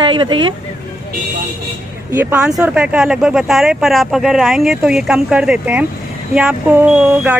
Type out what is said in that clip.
ये बताइए, ये 500 रुपये का लगभग बता रहे हैं, पर आप अगर आएंगे तो ये कम कर देते हैं। यहाँ आपको।